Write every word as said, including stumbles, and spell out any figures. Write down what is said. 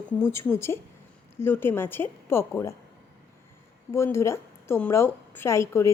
মুচমুচে লোটে মাছের পকোড়া। বন্ধুরা, তোমরাও ট্রাই করে।